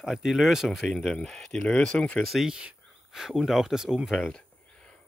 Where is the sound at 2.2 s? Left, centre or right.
Centre.